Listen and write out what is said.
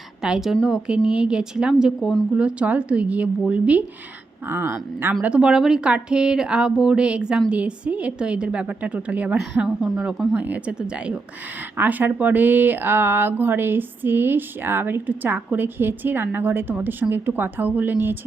তাই জন্য ওকে নিয়েই গেছিলাম যে কোনগুলো চল তুই গিয়ে বলবি। আমরা তো বরাবরই কাঠের বোর্ডে এক্সাম দিয়েছি, তো এদের ব্যাপারটা টোটালি আবার অন্যরকম হয়ে গেছে। তো যাই হোক, আসার পরে ঘরে এসেছি, আবার একটু চা করে খেয়েছি, রান্নাঘরে তোমাদের সঙ্গে একটু কথাও বলে নিয়েছি।